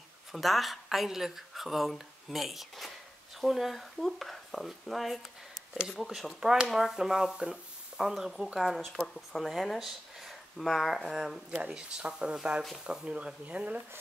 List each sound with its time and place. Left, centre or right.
0.3 s speech: centre
8.5 s speech: centre
11.7 s speech: centre